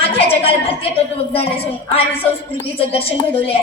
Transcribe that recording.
अख्ख्या जगाला भारतीय तत्वज्ञान आणि संस्कृतीचं दर्शन घडवले आहे.